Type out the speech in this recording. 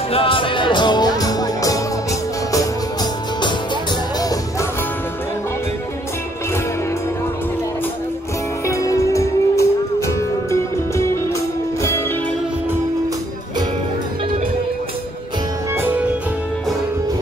Not at home.